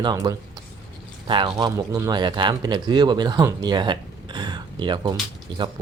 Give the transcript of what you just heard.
น้องเบิ่ง ถ้าห่อหมกหนุ่มน้อยสาขามันเป็นตาคือบ่พี่น้องเนี่ย นี่แหละผมนี่ครับ